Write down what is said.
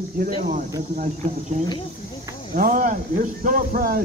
Get in on it. That's a nice chunk of change. All right, here's the door prize.